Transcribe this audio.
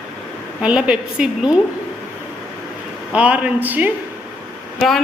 நல்லா Pepsi blue, orange, ராணி.